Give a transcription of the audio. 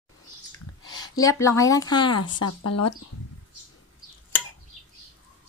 เรียบร้อยแล้วค่ะ สับปะรด